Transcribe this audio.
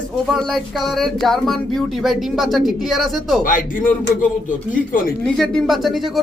ওভারলাইট কালারের German beauty. ভাই, ডিম বাচ্চা ঠিক ক্লিয়ার আছে তো? ভাই, ডিমের উপরে কবুতর কি কোনি? নিজের ডিম বাচ্চা নিজে।